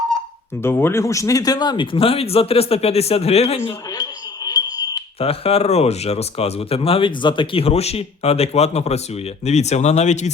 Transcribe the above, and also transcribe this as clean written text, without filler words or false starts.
Доволі гучний динамік, навіть за 350 гривень. Та хорош же розказувати, навіть за такі гроші адекватно працює. Дивіться, вона навіть від